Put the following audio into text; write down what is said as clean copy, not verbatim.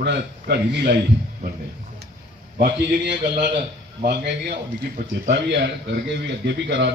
उ'नें घड़ी निं लाई बनने। बाकी जेह्ड़ियां गल्लां न मांगें दियां, ओह् मिगी चेता बी हैन, करगे बी, अग्गें बी करा।